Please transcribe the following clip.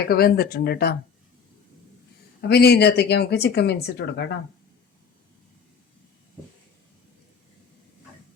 ഒക്കെ വെന്തിട്ടുണ്ട് കേട്ടോ. അപ്പോൾ ഇനി ഇതിന്റെ അകത്തേക്ക് നമുക്ക് ചിക്കൻ മിൻസ് ഇട്ട് കൊടുക്കാം കേട്ടോ.